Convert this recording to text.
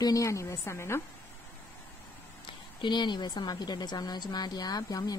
တွင်းထဲကနေပဲဆက်မယ်နော်။တွင်းထဲကနေပဲဆက်မှာဖြစ်တဲ့အတွက်ကြောင့်မလို့ကျမဒီကပြောင်းပြန်။